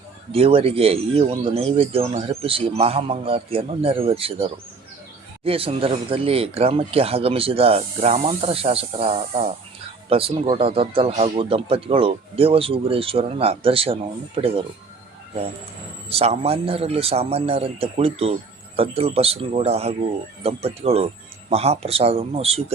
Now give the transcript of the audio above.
ದೇವರಿಗೆ ಈ ಒಂದು ನೈವೇದ್ಯವನ್ನು ಅರ್ಪಿಸಿ ಮಹಾಮಂಗಳಾರತಿಯನ್ನು ನೆರವೇರಿಸಿದರು. ಇದೇ ಸಂದರ್ಭದಲ್ಲಿ ಗ್ರಾಮಕ್ಕೆ ಆಗಮಿಸಿದ ಗ್ರಾಮಾಂತರ ಶಾಸಕರಾದ ಬಸನಗೌಡ ದದ್ದಲ್ ಹಾಗೂ ದಂಪತಿಗಳು ದೇವಸೂಗೂರೇಶ್ವರನ ದರ್ಶನವನ್ನು ಪಡೆದರು. ಸಾಮಾನ್ಯರಲ್ಲಿ ಸಾಮಾನ್ಯರಂತೆ ಕುಳಿತು ದದ್ದಲ್ ಬಸನಗೌಡ ಹಾಗೂ ದಂಪತಿಗಳು ಮಹಾಪ್ರಸಾದವನ್ನು ಸ್ವೀಕರಿಸಿದರು.